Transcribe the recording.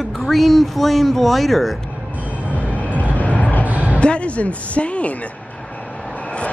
Green flamed lighter. That is insane.